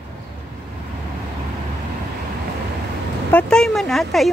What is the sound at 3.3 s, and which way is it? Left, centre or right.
Speech, centre.